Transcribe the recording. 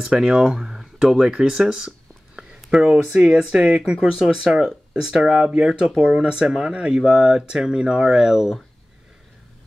Español, Doble Crisis. Pero sí, este concurso estará abierto por una semana y va a terminar el